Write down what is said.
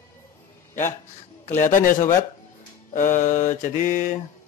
Ya, kelihatan ya sobat. Jadi.